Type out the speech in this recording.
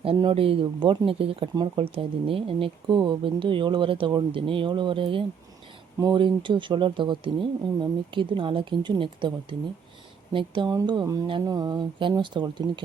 ನಾನು ನೋಡಿ, ಇದು ಬೋಟ್ ನೆಕ್ಕಿಗೆ ಕಟ್ ಮಾಡ್ಕೊಳ್ತಾ ಇದ್ದೀನಿ. ನೆಕ್ಕು ಬಂದು 7.5 ತೊಗೊಂಡಿದ್ದೀನಿ. 7.5ಗೆ 3 ಇಂಚು ಶೋಲ್ಡರ್ ತೊಗೋತೀನಿ, ಮಿಕ್ಕಿದ್ದು 4 ಇಂಚು ನೆಕ್ ತೊಗೋತೀನಿ. ನೆಕ್ ತೊಗೊಂಡು ನಾನು ಕ್ಯಾನ್ವಾಸ್ ತೊಗೊಳ್ತೀನಿ.